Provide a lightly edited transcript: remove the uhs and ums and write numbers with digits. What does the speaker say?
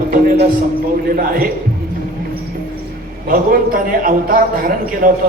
पूतनेला संपवलेला आहे. भगवंताने अवतार धारण केला होता.